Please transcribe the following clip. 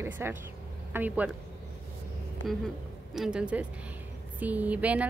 Regresar a mi pueblo. Entonces, si ven